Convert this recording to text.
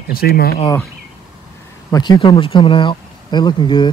And see my cucumbers are coming out. They're looking good.